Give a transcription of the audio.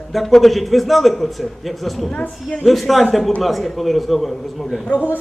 Так подождіть, ви знали про це, як заступник? У нас є інший Ви встаньте, будь ласка, коли розмовляєте. Проголосуйте.